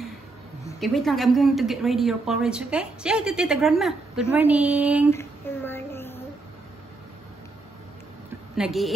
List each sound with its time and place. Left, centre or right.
0.7 s a woman's voice: centre
5.1 s a sound: centre
8.5 s a woman's voice: centre